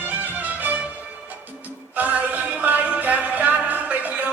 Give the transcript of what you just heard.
ไปไหมแจ่มจันทร์ไปเที่ยว